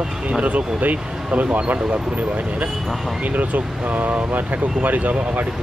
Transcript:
इन्द्रचोक हुँदै तपाईँको हनुमान ढोका पुग्ने भयो नि होइन। इन्द्रचोकमा ठ्याक्क कुमारी जब अगाडि।